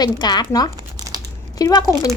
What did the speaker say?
เป็นการ์ดเนาะ คิดว่าคงเป็น